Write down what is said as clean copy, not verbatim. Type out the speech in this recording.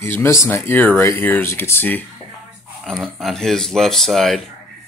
He's missing an ear right here, as you can see, on his left side.